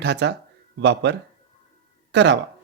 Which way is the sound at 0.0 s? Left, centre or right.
Right.